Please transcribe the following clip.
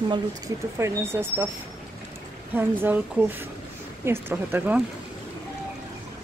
Malutki, tu fajny zestaw pędzelków. Jest trochę tego.